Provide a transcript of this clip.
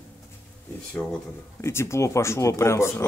И все, вот оно. И тепло пошло прям пошло.